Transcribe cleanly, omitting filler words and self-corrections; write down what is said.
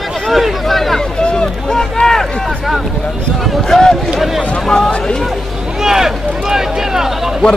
Este es el que viene lanzando. Pasamanos ahí. Guarda.